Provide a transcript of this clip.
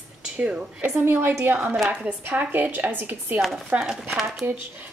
2. There's a meal idea on the back of this package, as you can see on the front of the package.